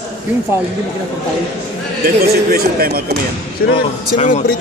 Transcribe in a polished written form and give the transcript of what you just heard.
Yung foul, hindi mo kinapag-foul. Dead ball situation, time out kami yan. Sino nag-break?